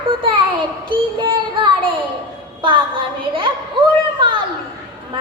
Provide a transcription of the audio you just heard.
কোথায়? টিনের ঘরে। বাগানের এক ওরে মালি।